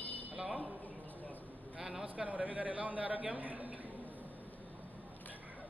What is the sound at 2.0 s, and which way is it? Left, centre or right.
A man's voice, right.